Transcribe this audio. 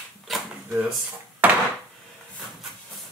Don't need this.